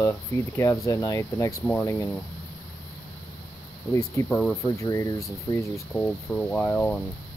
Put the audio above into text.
Feed the calves at night, the next morning, and at least keep our refrigerators and freezers cold for a while. And